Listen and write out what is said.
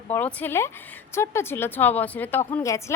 বড় ছেলে ছোট্ট ছিল 6 বছরে, তখন গেছিলাম।